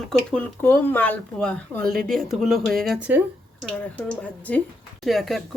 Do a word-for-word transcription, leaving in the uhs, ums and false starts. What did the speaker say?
ফুলকো ফুলকো মালপোয়া অলরেডি এতগুলো হয়ে গেছে, আর এখন ভাজছি এক এক।